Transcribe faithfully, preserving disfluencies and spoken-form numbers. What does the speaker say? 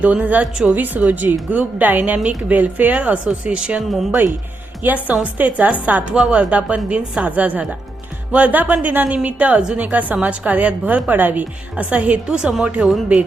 दोन हजार चोवीस रोजी group dynamic welfare association Mumbai या संस्थेचा सातवा वर्धापन दिन साजरा झाला. वर्धापन दिनानिमित्त अजून एका समाजकार्यात भर पडावी असा हेतू समोर ठेवून.